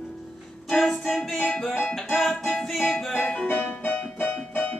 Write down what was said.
Justin Bieber, I got the fever.